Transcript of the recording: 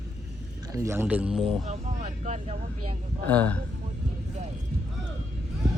คันเหลืองดึงหมู่ เขามาหอดก้อนเขามาเปียงกับ เออ หมูจิตใจ